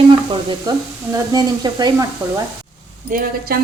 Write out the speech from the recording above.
ಮಾಡ್ಕೊಳ್ಬೇಕು. ಒಂದು 15 ನಿಮಿಷ ಫ್ರೈ ಮಾಡ್ಕೊಳ್ಳುವ. ಇವಾಗ.